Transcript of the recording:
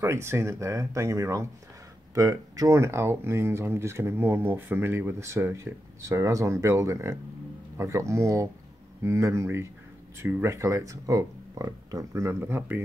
Great seeing it there, don't get me wrong, but drawing it out means I'm just getting more and more familiar with the circuit. So as I'm building it, I've got more memory to recollect, oh, I don't remember that being